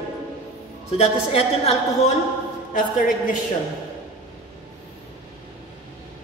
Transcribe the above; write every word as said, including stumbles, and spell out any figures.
So that is ethyl alcohol after ignition.